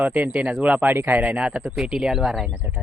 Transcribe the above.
तेन तेना जुळा पाडी खाय राय ना, आता तो पेटी लियाल वार राय ना तटा.